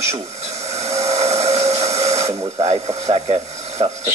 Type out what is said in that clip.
Schot. Man muss einfach sagen, dass